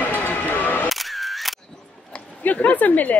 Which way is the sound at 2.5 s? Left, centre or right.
Left.